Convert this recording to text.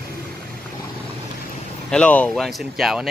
Hello, Quang xin chào anh.